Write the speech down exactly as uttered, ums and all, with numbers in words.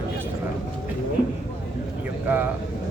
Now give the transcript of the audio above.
చేస్తున్నాను. ఈ యొక్క.